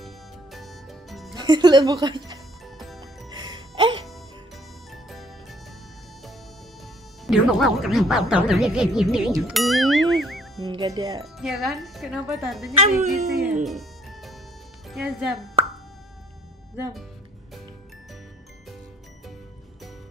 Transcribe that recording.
Lihat mukanya. Enggak dia. Ya kan? Kenapa tantenya kayak gitu ya? Ya Zam. Zam.